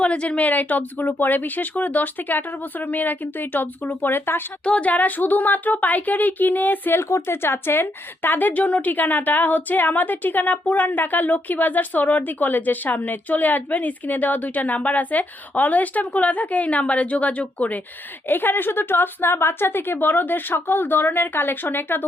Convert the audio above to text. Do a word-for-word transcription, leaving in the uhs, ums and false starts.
কলেজের মেয়েরা এই টপসগুলো পরে, বিশেষ করে দশ থেকে আঠারো বছরের মেয়েরা কিন্তু এই টপসগুলো পরে। তার সাথে তো যারা শুধুমাত্র পাইকারি কিনে সেল করতে চাচ্ছেন তাদের জন্য ঠিকানাটা হচ্ছে, আমাদের ঠিকানা পুরান ঢাকা লক্ষ্মীবাজার সোহরাওয়ার্দী কলেজের সামনে চলে আসবেন। স্ক্রিনে দেওয়া দুইটা নাম্বার আছে, অলওয়েজ টাইম খোলা থাকে, এই নাম্বারে যোগাযোগ করে। এখানে শুধু টপস না, বাচ্চা থেকে বড়দের সকল ধরনের কালেকশন। একটা।